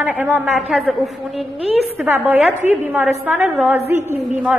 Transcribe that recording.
امام مرکز عفونی نیست و باید توی بیمارستان رازی این بیمار.